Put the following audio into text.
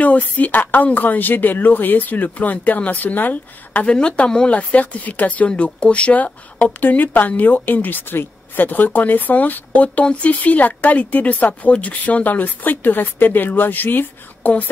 Aussi a engrangé des lauriers sur le plan international, avec notamment la certification de kosher obtenue par Neo Industries. Cette reconnaissance authentifie la qualité de sa production dans le strict respect des lois juives.